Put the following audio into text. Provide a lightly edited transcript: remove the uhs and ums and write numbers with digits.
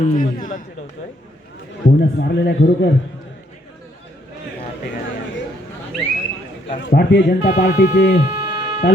Bonus मारलेला आहे खरोखर. भारतीय जनता पार्टीचे.